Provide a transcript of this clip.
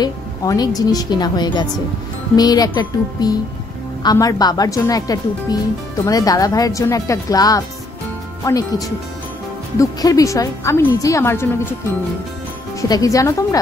অনেক জিনিস কেনা হয়ে গেছে। মেয়ের একটা টুপি, আমার বাবার জন্য একটা টুপি, তোমাদের দাদা ভাইয়ের জন্য একটা গ্লাভস, অনেক কিছু। দুঃখের বিষয়, আমি নিজেই আমার জন্য কিছু কিনিনি। সেটা কি জানো তোমরা?